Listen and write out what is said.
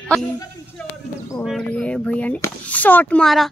और ये भैया ने शॉट मारा।